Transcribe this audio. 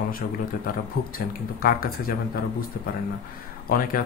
সমস্যাগুলোতে তারা ভুগছেন, কিন্তু কার কাছে যাবেন তারা বুঝতে পারেন না। অনেকে।